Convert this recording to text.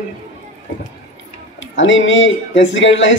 आणि मी NCC कॅडेटलाही.